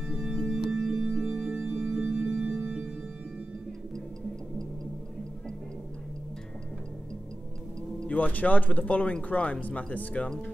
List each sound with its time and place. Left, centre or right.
0.0 s music: right
8.1 s speech: left